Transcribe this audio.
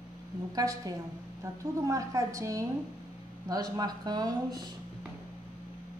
No castelo. Tá tudo marcadinho. Nós marcamos.